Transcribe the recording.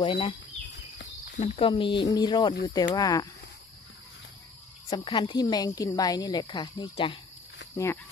วยนะ มันก็มีรอดอยู่แต่ว่า สำคัญที่แมงกินใบนี่แหละค่ะ นี่จ้ะ เนี่ย